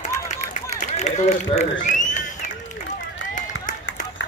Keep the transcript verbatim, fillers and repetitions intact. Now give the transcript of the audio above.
Nicholas Bergerson.